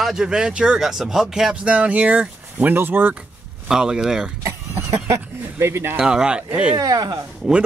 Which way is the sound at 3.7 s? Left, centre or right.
Centre.